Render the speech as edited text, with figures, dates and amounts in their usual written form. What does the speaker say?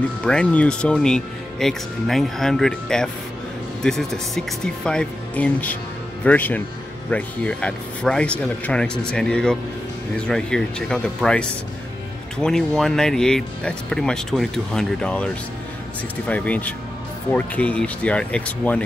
Brand new Sony X900F. This is the 65-inch version right here at Fry's Electronics in San Diego. It is right here. Check out the price, $2,198. That's pretty much $2,200. 65-inch 4K HDR X1.